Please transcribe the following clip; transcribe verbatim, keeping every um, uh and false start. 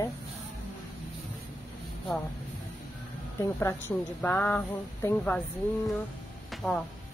Ó, tem o pratinho de barro, tem vasinho, ó.